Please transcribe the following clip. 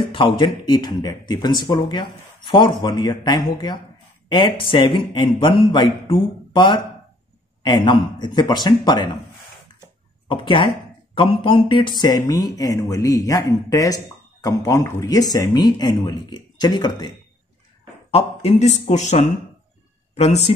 12,800, ये प्रिंसिपल हो गया, for 1 year time हो गया, at 7 and 1/2 per annum, इतने percent per annum. अब क्या है, compounded semi annually, या इंटरेस्ट कंपाउंड हो रही है सेमी एनुअली के। चलिए करते हैं। अब in this question principal.